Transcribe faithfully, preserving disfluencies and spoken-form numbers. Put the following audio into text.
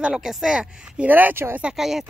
Lo que sea. Y derecho, esas calles están.